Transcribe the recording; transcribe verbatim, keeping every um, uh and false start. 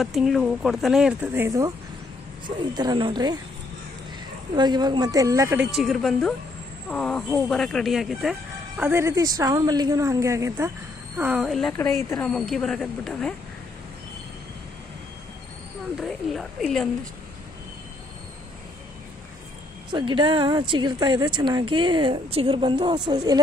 ತಿಂಗಳು ಹೂವು ಕೊಡ್ತಾನೆ ಇರ್ತದೆ ಇದು. ಸೊ ಈ ಥರ ನೋಡ್ರಿ, ಇವಾಗ ಇವಾಗ ಮತ್ತೆ ಎಲ್ಲ ಕಡೆ ಚಿಗುರು ಬಂದು ಹೂವು ಬರೋಕೆ ರೆಡಿ ಆಗೈತೆ. ಅದೇ ರೀತಿ ಶ್ರಾವಣ ಮಲ್ಲಿಗೆನೂ ಹಾಗೆ ಆಗೈತೆ. ಎಲ್ಲ ಕಡೆ ಈ ಥರ ಮೊಗ್ಗಿ ಬರಕತ್ಬಿಟ್ಟವೆ ನೋಡ್ರಿ. ಇಲ್ಲ ಇಲ್ಲಿ ಒಂದಿಷ್ಟು ಸೊ ಗಿಡ ಚಿಗುರ್ತಾ ಇದೆ, ಚೆನ್ನಾಗಿ ಚಿಗುರು ಬಂದು. ಸೊ ಎಲೆ.